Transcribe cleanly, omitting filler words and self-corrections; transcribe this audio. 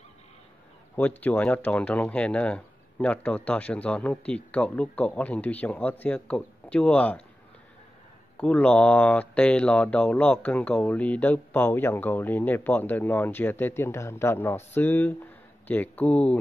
Huab cua nyob rau nroog Looj Hej na, nyob rau tog sawv ntxov hnub tim 10 lub 12 hlis ntuj xyoo 2019. Kuj los tes los daus loj kawg nkaus li dawb paug ib yam nkaus li nej pom ntawm no ntsia tej tiaj nrag nram no xwb. Ces kuj